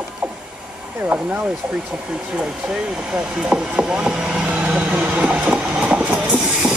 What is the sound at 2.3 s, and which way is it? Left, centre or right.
Wood, centre.